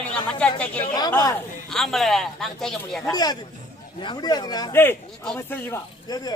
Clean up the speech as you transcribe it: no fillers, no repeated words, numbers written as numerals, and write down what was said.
நீங்க மஞ்சள் தேய்க்கிறீங்க, ஆம்பளை நாங்க தேய்க்க முடியாதா? முடியாது, முடியாதுடா. டேய், அவன் செய்வான். எது?